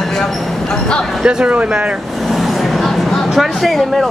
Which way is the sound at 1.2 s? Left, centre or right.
Right.